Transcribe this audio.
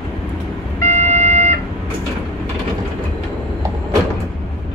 (no speech)